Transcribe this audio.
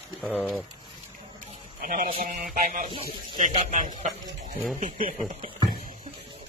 Ano oras ang timer? Check out man.